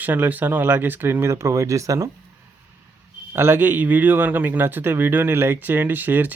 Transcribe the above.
ఇస్తాను, అలాగే స్క్రీన్ మీద ప్రొవైడ్ చేస్తాను. అలాగే ఈ వీడియో కనుక మీకు నచ్చితే వీడియోని లైక్ చేయండి, షేర్.